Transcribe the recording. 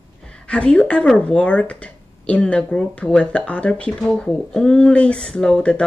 Have you ever worked in a group with other people who only slowed